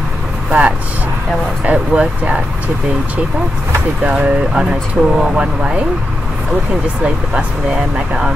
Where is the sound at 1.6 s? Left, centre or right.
Right.